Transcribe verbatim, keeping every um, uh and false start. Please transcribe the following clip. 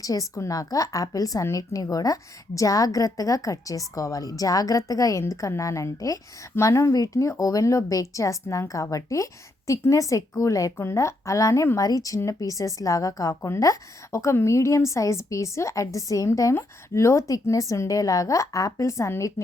చేసుకున్నాక యాపిల్స్ అన్నిటినీ కూడా జాగ్రత్తగా కట్ చేసుకోవాలి. జాగ్రత్తగా ఎందుకన్నానంటే మనం వీటిని ఓవెన్లో బేక్ చేస్తున్నాం కాబట్టి థిక్నెస్ ఎక్కువ లేకుండా, అలానే మరీ చిన్న పీసెస్ లాగా కాకుండా ఒక medium size piece, at the same time లో థిక్నెస్ ఉండేలాగా యాపిల్స్ అన్నిటిని.